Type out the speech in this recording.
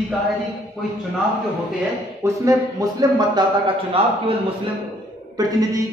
का यदि कोई चुनाव जो होते हैं उसमें मुस्लिम मतदाता का चुनाव केवल मुस्लिम प्रतिनिधि।